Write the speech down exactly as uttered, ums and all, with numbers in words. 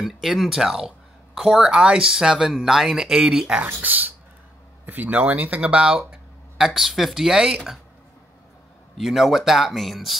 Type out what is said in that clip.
An Intel Core i seven nine eighty X. If you know anything about X fifty-eight, you know what that means.